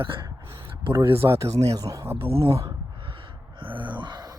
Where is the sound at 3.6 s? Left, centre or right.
Right.